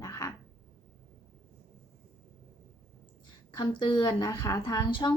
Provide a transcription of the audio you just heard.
นะคะ คำเตือนนะคะทางช่อง